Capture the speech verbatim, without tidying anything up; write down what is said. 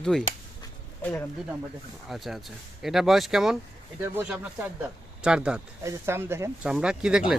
দুই। এই দেখেন দুই নাম্বার দেখেন। আচ্ছা আচ্ছা, এটা বয়স কেমন? এটার বয়স আপনার চার দাঁত। চার দাঁত। এই যে চাম দেখেন। চামড়া কি দেখলেন?